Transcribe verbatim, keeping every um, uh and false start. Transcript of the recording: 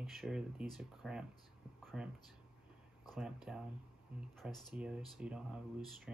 Make sure that these are cramped, crimped, clamped down, and pressed together so you don't have loose strands.